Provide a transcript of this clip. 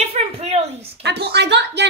Different pre-release kits. I got, yeah,